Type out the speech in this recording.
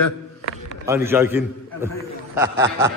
Only joking.